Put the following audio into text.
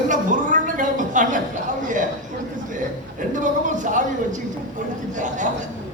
என்ன புருன்னு கிளம்புறான சாவியை கொடுத்துட்டு ரெண்டு பக்கமும் சாவியை வச்சுக்கிட்டு கொடுத்துட்டா.